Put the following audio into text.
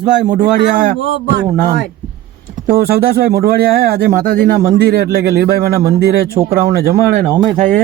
ભાઈ મોઢવાડિયા એવું નામ. તો સવદાસભાઈ મોઢવાડિયા હે આજે માતાજીના મંદિરે એટલે કે લીરબાઈમાના મંદિરે છોકરાઓને જમાડે ને અમે થાય.